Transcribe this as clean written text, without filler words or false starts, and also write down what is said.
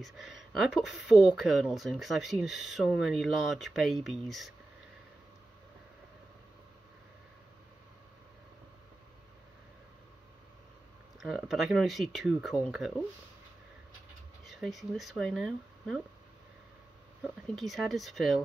And I put 4 kernels in because I've seen so many large babies. But I can only see 2 corn kernels. Oh, he's facing this way now. No. No, I think he's had his fill.